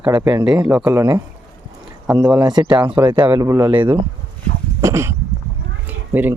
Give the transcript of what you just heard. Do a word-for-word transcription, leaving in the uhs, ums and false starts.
కడపే అండి, లోకల్లోనే. అందువల్ల అనేసి ట్రాన్స్ఫర్ అయితే అవైలబుల్లో లేదు. మీరు.